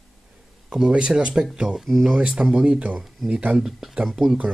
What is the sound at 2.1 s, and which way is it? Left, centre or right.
Speech, centre.